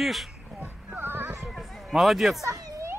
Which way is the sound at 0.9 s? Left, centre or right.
Right.